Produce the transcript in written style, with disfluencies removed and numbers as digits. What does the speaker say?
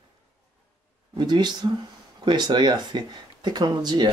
Avete visto? Questa, ragazzi, tecnologia.